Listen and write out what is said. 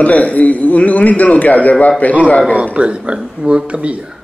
मतलब उन्हीं दिनों क्या जब आप पहली बार गए थे? पहली बार वो तभी है।